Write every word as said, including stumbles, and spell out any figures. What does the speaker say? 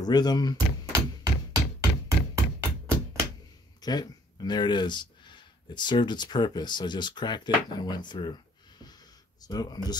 Rhythm. Okay, and there it is. It served its purpose. I just cracked it and went through. So I'm just